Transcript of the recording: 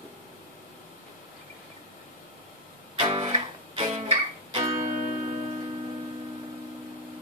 (no speech)